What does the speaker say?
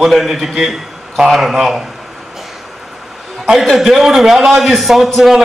జబ్బులన్నిటికీ కారణం. అయితే దేవుడు వేలాది సంవత్సరాల